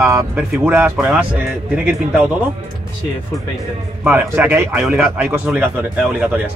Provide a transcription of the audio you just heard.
Ver figuras, porque además, ¿tiene que ir pintado todo? Sí, full painted. Vale, o sea que hay cosas obligatorias.